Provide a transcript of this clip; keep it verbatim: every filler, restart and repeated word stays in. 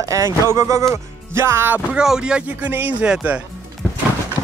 En go, go, go, go. Ja, bro, die had je kunnen inzetten.